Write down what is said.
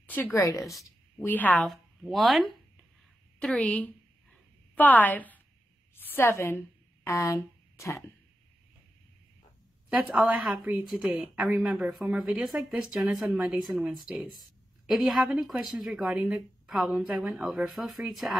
to greatest, we have 1, 3, 5, 7, and 10. That's all I have for you today. And remember, for more videos like this, join us on Mondays and Wednesdays. If you have any questions regarding the problems I went over, feel free to ask.